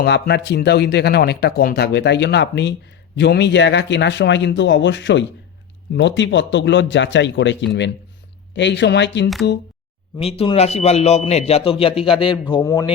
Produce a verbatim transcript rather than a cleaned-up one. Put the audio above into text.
আপনার চিন্তাও কিন্তু এখানে অনেকটা কম থাকবে। তাই জন্য আপনি জমি জায়গা কেনার সময় কিন্তু অবশ্যই নথিপত্রগুলো যাচাই করে কিনবেন। এই সময় কিন্তু মিথুন রাশি বা লগ্নের জাতক জাতিকাদের ভ্রমণে।